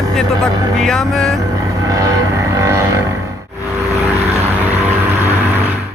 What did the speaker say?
Następnie to tak ubijamy.